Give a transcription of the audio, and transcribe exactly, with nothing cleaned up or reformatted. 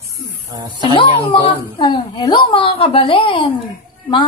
Uh, sa kanyang Hello mga goal. ano, hello mga kabalen. Mga